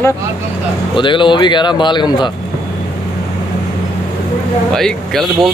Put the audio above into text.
ना, वो देख लो, वो भी कह रहा माल कम था। भाई गलत बोल।